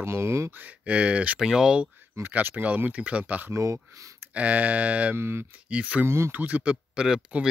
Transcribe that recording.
Fórmula 1 espanhol. O mercado espanhol é muito importante para a Renault e foi muito útil para convencer.